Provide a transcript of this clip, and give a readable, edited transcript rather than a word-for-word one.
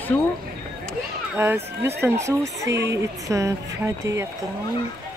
Zoo. Houston Zoo, see, it's a Friday afternoon.